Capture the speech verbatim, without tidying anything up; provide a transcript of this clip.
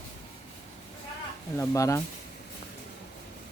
Dalam barang.